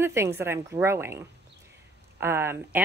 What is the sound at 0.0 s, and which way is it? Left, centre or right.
A woman's voice, centre.